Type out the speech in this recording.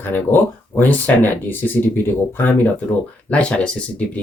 ခန်းတွေကို ကွင်းဆက်နဲ့ ဒီ CCTV တွေကို ဖမ်းပြီးတော့ သူတို့လိုက်ရှာတဲ့ CCTV။